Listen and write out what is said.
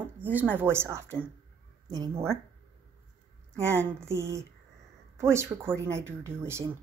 Use my voice often anymore. And the voice recording I do do is in